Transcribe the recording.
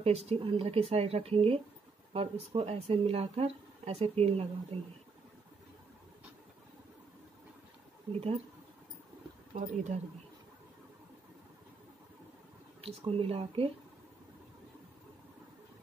Pasting अंदर की side रखेंगे और इसको ऐसे मिलाकर ऐसे पिन लगा देंगे, इधर और इधर भी। इसको मिला के।